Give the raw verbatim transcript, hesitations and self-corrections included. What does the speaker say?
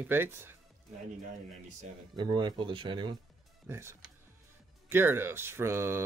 Fates. ninety-nine and ninety-seven. Remember when I pulled the shiny one? Nice. Gyarados from.